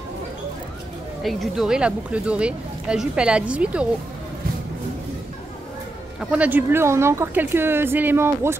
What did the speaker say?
Avec du doré, la boucle dorée. La jupe, elle est à 18 €. Après, on a du bleu, on a encore quelques éléments rose.